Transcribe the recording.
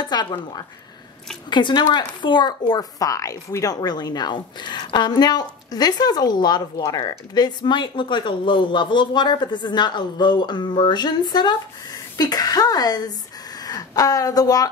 Let's add one more. Okay, so now we're at 4 or 5. We don't really know. Now, this has a lot of water. This might look like a low level of water, but this is not a low immersion setup because the